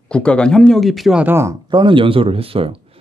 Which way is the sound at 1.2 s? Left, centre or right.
Right.